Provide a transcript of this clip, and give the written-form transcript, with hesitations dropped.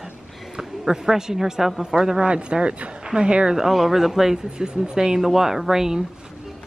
Refreshing herself before the ride starts. My hair is all over the place. It's just insane, the water rain.